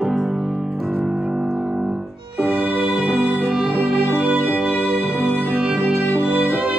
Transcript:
(no speech)